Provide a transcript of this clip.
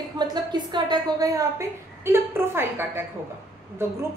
मतलब किसका अटैक होगा यहाँ पे? इलेक्ट्रोफाइल का अटैक होगा। The group.